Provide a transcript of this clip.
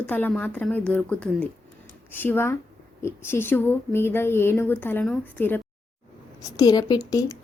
తల మాత్రమే దొరుకుతుంది. శివ శిశువు మీద ఏనుగు తలను స్థిరపెట్టి.